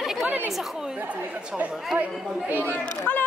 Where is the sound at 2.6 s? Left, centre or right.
Left.